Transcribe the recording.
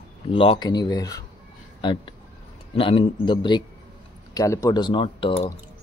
lock anywhere at, I mean, the brake caliper does not